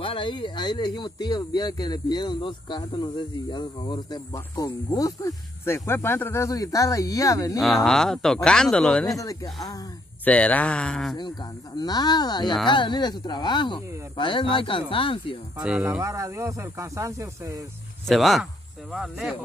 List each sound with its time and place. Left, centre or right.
0.0 s speech: left
7.6 s speech: centre
9.1 s speech: centre
11.1 s speech: centre
15.6 s speech: centre
18.0 s speech: centre